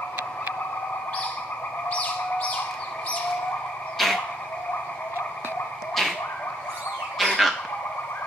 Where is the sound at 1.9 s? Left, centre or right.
Left.